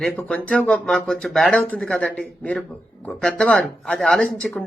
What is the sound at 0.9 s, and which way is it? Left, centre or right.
Speech, centre.